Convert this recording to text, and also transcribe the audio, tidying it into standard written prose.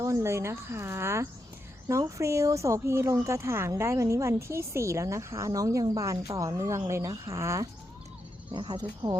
ต้นเลยนะคะ น้องฟริวโสพีลงกระถางได้วันนี้วันที่ 4 แล้วนะคะ น้องยังบานต่อเนื่องเลยนะคะ นะคะ ทุกค